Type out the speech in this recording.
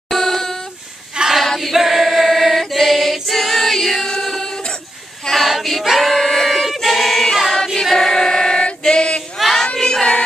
Happy birthday to you. Happy birthday, happy birthday, happy birthday.